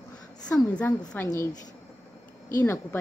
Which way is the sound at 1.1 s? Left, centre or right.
Left.